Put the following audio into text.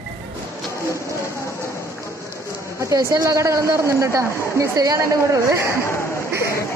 അത്യാവശ്യം എല്ലാ കടകളും തുറന്നിട്ടുണ്ട് കേട്ടോ. നിസയാണ് എന്റെ കൂടെ ഉള്ളത്.